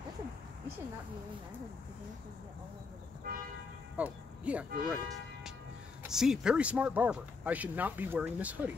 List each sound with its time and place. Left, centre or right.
3.3 s toot: right
3.9 s speech: centre
6.0 s speech: centre